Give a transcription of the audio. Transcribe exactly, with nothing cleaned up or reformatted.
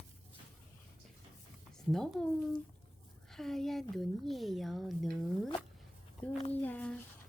Snow. 하얀 눈이에요. 눈. 눈이야.